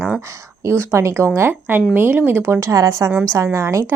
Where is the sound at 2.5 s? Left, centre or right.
Right.